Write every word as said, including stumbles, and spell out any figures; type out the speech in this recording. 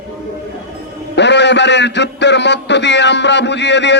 বড়ইবাড়ির যুদ্ধের মধ্য দিয়ে আমরা বুঝিয়ে দিয়ে।